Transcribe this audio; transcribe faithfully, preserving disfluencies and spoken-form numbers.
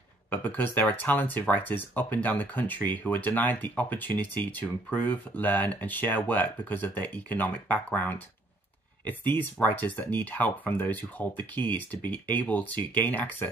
but because there are talented writers up and down the country who are denied the opportunity to improve, learn, and share work because of their economic background. It's these writers that need help from those who hold the keys to be able to gain access.